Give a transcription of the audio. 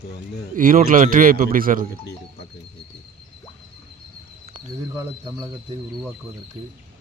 வந்து ஈரோட்டில் வெற்றி வாய்ப்பு எப்படி சார் இருக்குது? எப்படி இருக்கு பார்க்குறீங்க? எப்படி? எதிர்கால தமிழகத்தை உருவாக்குவதற்கு.